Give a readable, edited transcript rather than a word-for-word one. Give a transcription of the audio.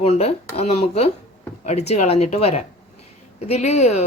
കൊണ്ട് അത് നമുക്ക് അടിച്ച് കളഞ്ഞിട്ട് വരാം. ഇതിൽ.